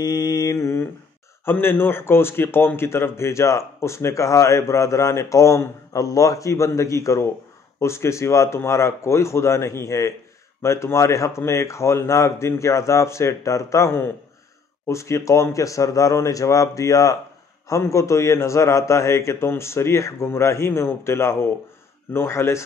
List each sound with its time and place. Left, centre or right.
0.0 s mantra: left
1.4 s speech: left